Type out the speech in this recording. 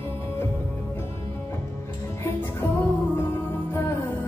It's cold.